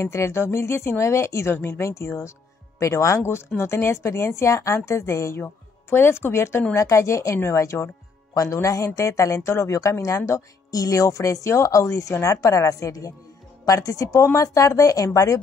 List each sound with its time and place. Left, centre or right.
0.0 s speech: left
5.4 s a woman's voice: left